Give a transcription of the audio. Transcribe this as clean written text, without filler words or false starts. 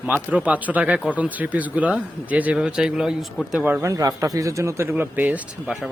মাত্র 500 টাকায় cotton three পিসগুলো যে যেভাবে চাই এগুলো ইউজ করতে পারবেন। রাফ টাফ ইউজের জন্য তো এগুলো বেস্ট। বাসা।